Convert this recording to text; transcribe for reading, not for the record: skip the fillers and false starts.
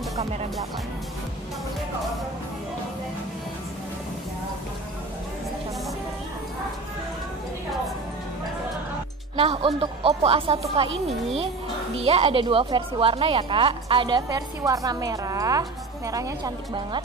Untuk kamera belakangnya. Nah, untuk Oppo A1K ini dia ada dua versi warna ya kak. Ada versi warna merah, merahnya cantik banget.